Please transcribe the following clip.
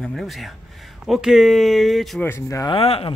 한번 해보세요. 오케이, 출발하겠습니다.